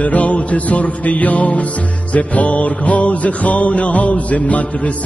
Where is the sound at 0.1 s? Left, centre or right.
Left.